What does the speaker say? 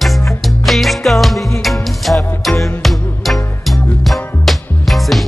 Please call me African Blue. Say.